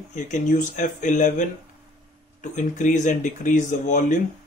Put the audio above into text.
You can use F11 to increase and decrease the volume.